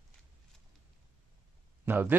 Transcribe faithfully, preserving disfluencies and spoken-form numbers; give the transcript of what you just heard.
Now this